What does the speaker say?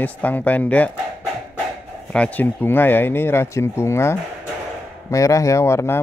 Ini stang pendek rajin bunga ya, ini rajin bunga merah ya, warna